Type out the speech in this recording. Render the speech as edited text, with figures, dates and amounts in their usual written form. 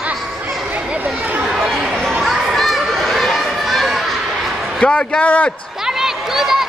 Go, Garrett! Garrett, do that!